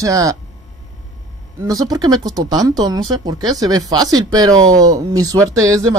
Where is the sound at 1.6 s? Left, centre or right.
Centre.